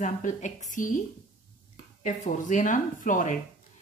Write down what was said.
Example XeF4, xenon fluoride.